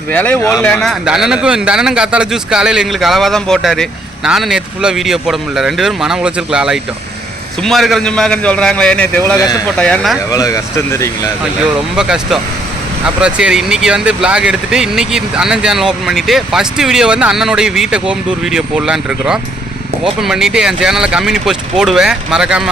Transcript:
வேலையே ஓடலன்னா இந்த அண்ணனும் காத்தால ஜூஸ் காலையில் எங்களுக்கு அளவாக தான் போட்டார். நானும் நேற்று ஃபுல்லாக வீடியோ போட முடியல. ரெண்டு பேரும் மன உளைச்சலுக்கு ஆளாயிட்டோம். சும்மா இருக்கிற சும்மா இருக்கிறேன்னு சொல்கிறாங்களே, நேற்று எவ்வளோ கஷ்டப்பட்டோம். ஏன்னா எவ்வளோ கஷ்டம் தெரியுங்களா? ஐயோ ரொம்ப கஷ்டம். அப்புறம் சரி இன்னைக்கு வந்து பிளாக் எடுத்துட்டு இன்னைக்கு அண்ணன் சேனல் ஓப்பன் பண்ணிட்டு ஃபஸ்ட்டு வீடியோ வந்து அண்ணனுடைய வீட்டை home tour video போடலான்ட்டு இருக்கிறோம். ஓப்பன் பண்ணிவிட்டு என் சேனலில் கம்யூனி போஸ்ட் போடுவேன், மறக்காமல்.